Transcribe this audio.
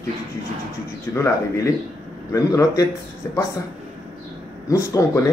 Tu nous l'as révélé. Mais nous, dans notre tête, c'est pas ça. Nous, ce qu'on connaît,